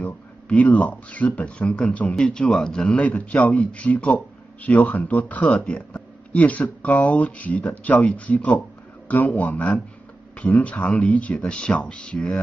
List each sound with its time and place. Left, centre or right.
0.0 s speech: centre